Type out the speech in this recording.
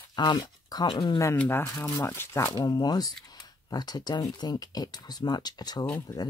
Can't remember how much that one was, but I don't think it was much at all. But the